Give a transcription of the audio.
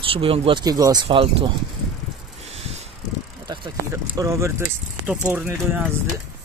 Potrzebują gładkiego asfaltu. A tak taki rower to jest toporny do jazdy.